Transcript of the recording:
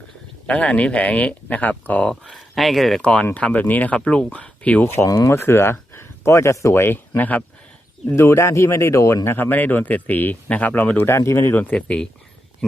ลักษณะนี้แผลอย่างนี้นะครับ ขอให้เกษตรกรทำแบบนี้นะครับ ลูกผิวของมะเขือก็จะสวยนะครับ ดูด้านที่ไม่ได้โดนนะครับ ไม่ได้โดนเสียดสีนะครับ เรามาดูด้านที่ไม่ได้โดนเสียดสี